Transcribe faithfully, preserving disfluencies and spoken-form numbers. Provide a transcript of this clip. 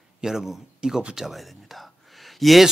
여러분, 이거 붙잡아야 됩니다. 예수.